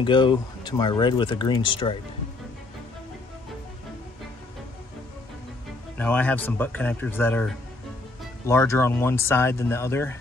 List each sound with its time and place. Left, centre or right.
0.0 s speech: centre
5.9 s a man's voice: centre